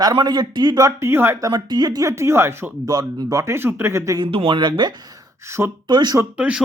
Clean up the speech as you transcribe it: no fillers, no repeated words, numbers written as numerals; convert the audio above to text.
তার মানে যে টি ডট টি হয়, তার মানে টি এ টি এ টি হয়। ডটের সূত্রের ক্ষেত্রে কিন্তু মনে রাখবে সত্যই সত্যই।